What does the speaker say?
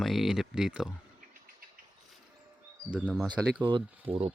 Maiinip dito. Doon naman sa likod, puro